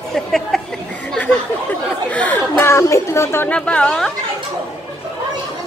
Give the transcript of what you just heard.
Namit luto na ba, oh?